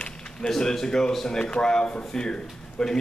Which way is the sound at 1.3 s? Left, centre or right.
Left.